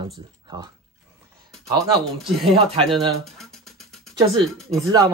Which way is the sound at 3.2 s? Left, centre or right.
Centre.